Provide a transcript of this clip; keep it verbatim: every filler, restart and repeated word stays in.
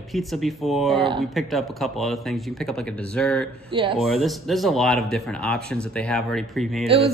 Pizza before. Yeah. We picked up a couple other things. You can pick up like a dessert. Yes. Or this. There's a lot of different options that they have already pre-made. It was.